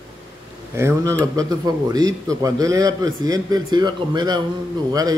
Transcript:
Es uno de los platos favoritos. Cuando él era presidente, él se iba a comer a un lugar allá.